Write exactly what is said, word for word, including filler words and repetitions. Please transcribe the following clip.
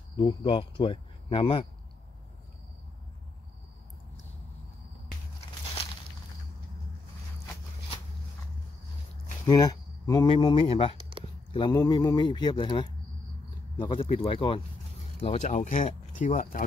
ดูดอกสวยงามมาก นี่นะมุมมิมุมมิเห็นปะ กำลังมุมมิมุมมิเพียบเลยเห็นไหม เราก็จะปิดไว้ก่อน เราก็จะเอาแค่ที่ว่าจะเอา